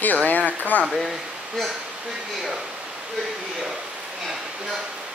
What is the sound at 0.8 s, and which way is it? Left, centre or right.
Speech, centre.